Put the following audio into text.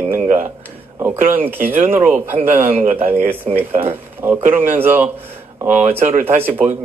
있는가, 그런 기준으로 판단하는 것 아니겠습니까? 네. 그러면서 저를 다시